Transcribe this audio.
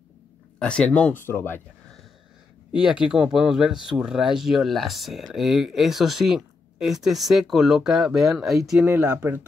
Hacia el monstruo, vaya. Y aquí, como podemos ver, su rayo láser. Eso sí, este se coloca, vean, ahí tiene la apertura.